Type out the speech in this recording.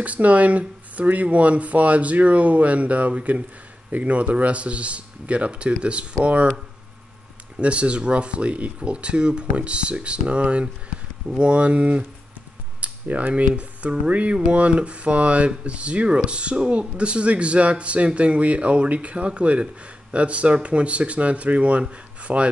0.693150, and we can ignore the rest. Let's just get up to this far. This is roughly equal to 0.691, yeah, I mean 3150. So this is the exact same thing we already calculated. That's our 0.693150.